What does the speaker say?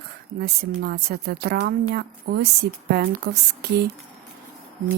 На 17 травня Осіпенковський.